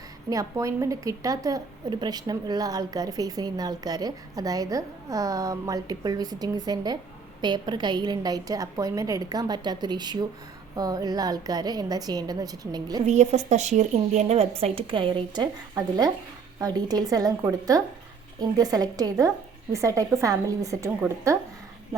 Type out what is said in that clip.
ഇനി അപ്പോയിൻമെൻറ്റ് കിട്ടാത്ത ഒരു പ്രശ്നം ഉള്ള ആൾക്കാർ, ഫേസ് ചെയ്യുന്ന ആൾക്കാർ, അതായത് മൾട്ടിപ്പിൾ വിസിറ്റിംഗ് വിസേന്റെ പേപ്പർ കയ്യിലുണ്ടായിട്ട് അപ്പോയിൻമെൻറ്റ് എടുക്കാൻ പറ്റാത്തൊരു ഇഷ്യൂ ഉള്ള ആൾക്കാർ എന്താ ചെയ്യേണ്ടതെന്ന് വെച്ചിട്ടുണ്ടെങ്കിൽ, VFS തഷീർ ഇന്ത്യന്റെ വെബ്സൈറ്റ് കയറിയിട്ട് അതിൽ ഡീറ്റെയിൽസ് എല്ലാം കൊടുത്ത് ഇന്ത്യ സെലക്ട് ചെയ്ത് visa type family വിസിറ്റും കൊടുത്ത്.